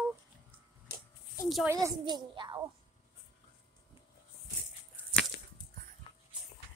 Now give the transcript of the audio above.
Enjoy this video.